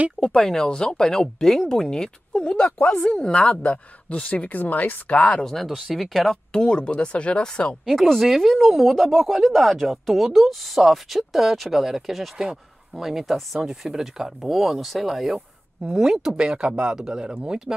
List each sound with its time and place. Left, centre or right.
0.3 s speech: centre; by 5.2 s left
5.2 s speech: centre
6.5 s speech: centre
7.8 s speech: centre